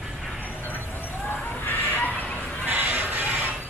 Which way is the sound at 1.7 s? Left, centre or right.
Left.